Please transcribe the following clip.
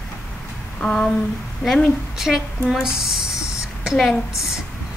Let me check Musclent.